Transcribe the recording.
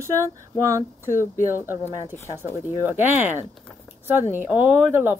Person want to build a romantic castle with you again. Suddenly, all the love